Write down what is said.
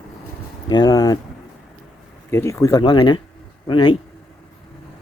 แครอท เดี๋ยวที่คุยก่อนว่าไงนะ ว่าไง